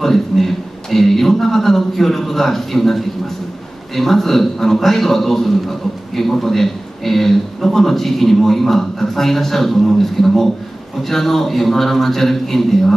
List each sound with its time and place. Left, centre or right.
0.0 s speech: centre